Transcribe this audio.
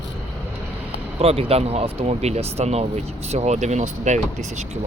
Пробіг даного автомобіля становить всього 99 тисяч.